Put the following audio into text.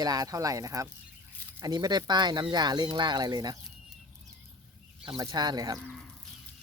ลาเท่าไหร่นะครับ อันนี้ไม่ได้ป้ายน้ำยาเร่งรากอะไรเลยนะ ธรรมชาติเลยครับ